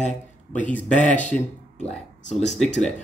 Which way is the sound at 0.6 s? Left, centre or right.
Centre.